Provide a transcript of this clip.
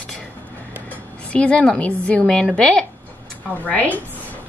Season. Let me zoom in a bit. All right.